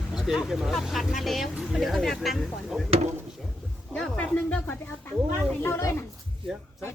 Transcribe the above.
Vi skal ikke have meget. ข้าวผัดมาแล้วเดี๋ยวก็ไปเอาตังค์ก่อน เดี๋ยวแป๊บนึงเดี๋ยวขอไปเอาตังค์ว่างให้เราเลยนะ Ja, tak.